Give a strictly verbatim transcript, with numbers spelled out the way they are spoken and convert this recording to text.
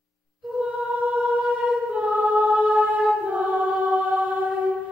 Fly, fly, fly.